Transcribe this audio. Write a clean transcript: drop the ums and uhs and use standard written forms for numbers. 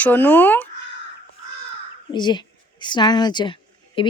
সোনু, এই যে স্নান হয়েছে।